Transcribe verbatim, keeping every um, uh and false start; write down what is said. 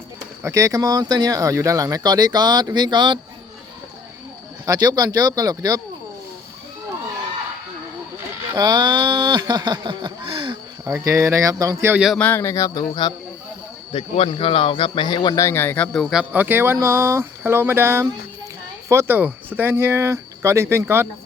โอเค come on stand here อ๋ออยู่ด้านหลังนะกอดดิกอดพี่กอดอ่ะจุ๊บก่อนจุ๊บกันหลกจุ๊บอ่า โอเคนะครับท่องเที่ยวเยอะมากนะครับดูครับ เด็กอ้วนของเราครับไม่ให้อ้วนได้ไงครับดูครับ โอเค one more hello madam photo stand here กอดดิพิงกอด